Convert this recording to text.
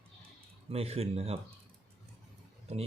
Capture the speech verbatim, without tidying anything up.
ไม่ขึ้นนะครับ ตรงนี้